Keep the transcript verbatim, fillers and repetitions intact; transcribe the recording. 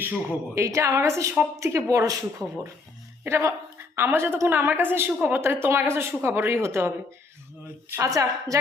সুখবর। এইটা আমার কাছে সব থেকে বড় সুখবর। এটা আমার- আমার যতক্ষণ আমার কাছে সুখবর, তাহলে তোমার কাছে সুখবরই হতে হবে। আচ্ছা। আচ্ছা।